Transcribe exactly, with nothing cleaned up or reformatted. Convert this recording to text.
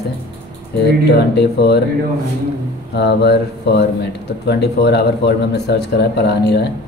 फिर twenty four hour format, तो twenty four hour format हमने सर्च करा है पर आ नहीं रहा है।